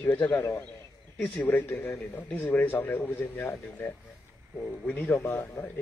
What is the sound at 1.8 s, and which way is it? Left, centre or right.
Speech, left.